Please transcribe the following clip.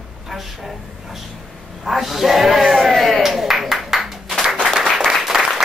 Ashe, Ashe. Ashe!